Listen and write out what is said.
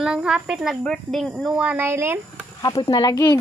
Nang hapit nag-birthday Noah Nailen. Hapit na lagi.